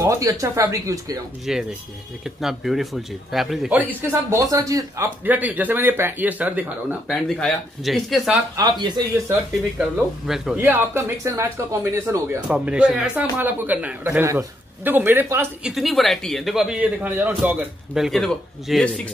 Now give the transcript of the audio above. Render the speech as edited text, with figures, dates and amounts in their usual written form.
बहुत ही अच्छा fabric use किया हूँ। ये देखिए, ये कितना ब्यूटीफुल चीज फैब्रिक देखिए। और इसके साथ बहुत सारा चीज आप जैसे मैंने ये शर्ट दिखा रहा हूँ ना, पैंट दिखाया, इसके साथ आप ये शर्ट टिमिक कर लो, ये आपका mix and match का कॉम्बिनेशन हो गया। तो ऐसा माल आपको करना है, रखना है। देखो मेरे पास इतनी वैरायटी है। देखो अभी ये दिखाने जा रहा हूँ जॉगर, ये देखो, ये।